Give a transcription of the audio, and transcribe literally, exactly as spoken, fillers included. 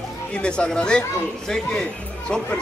Y les agradezco, sé que son personas.